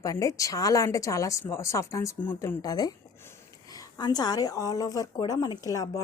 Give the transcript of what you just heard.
అండి. చాలా అంటే చాలా soft and smooth ఉంటుంది. And sorry all over కూడా మనకి ఇలా.